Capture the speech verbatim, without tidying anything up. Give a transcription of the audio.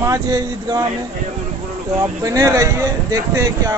नमाज है ईदगाह में, तो आप बने रहिए, देखते हैं क्या।